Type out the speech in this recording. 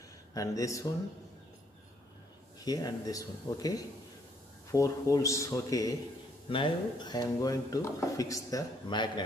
and this one here, and this one. Okay, 4 holes. Okay, now I am going to fix the magnet.